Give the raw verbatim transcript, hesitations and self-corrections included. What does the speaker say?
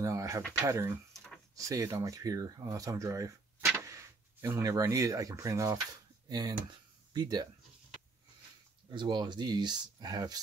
Now I have the pattern saved on my computer on a thumb drive, and whenever I need it, I can print it off and bead that. As well as these, I have.